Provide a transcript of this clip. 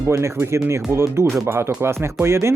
Футбольних вихідних було дуже багато класних поєдинків.